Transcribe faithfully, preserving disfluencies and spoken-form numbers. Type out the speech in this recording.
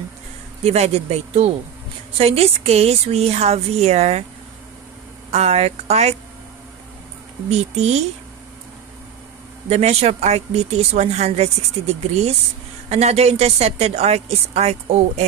Divided by two. So in this case, we have here arc, arc B T. The measure of arc B T is one hundred sixty degrees. Another intercepted arc is arc O